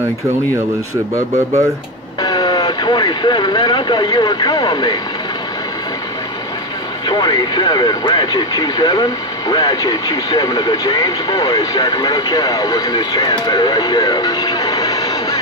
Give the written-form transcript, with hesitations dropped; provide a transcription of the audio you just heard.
Coney Ella said bye, bye, bye. 27, man, I thought you were calling me. 27, Ratchet 27, Ratchet 27 of the James Boys, Sacramento Cal, working this transmitter right there.